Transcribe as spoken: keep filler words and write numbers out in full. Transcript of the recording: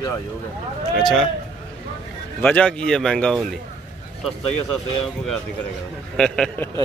अच्छा, वजह की है महंगा होने? सस्ता ही है, सस्ते है, बगैर नहीं करेगा।